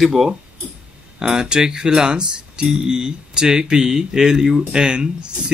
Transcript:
দিব take freelance TE take PLUNCE।